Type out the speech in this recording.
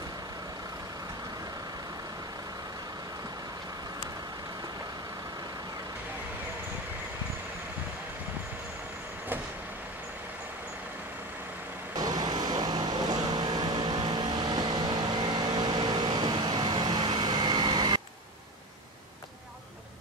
(no speech)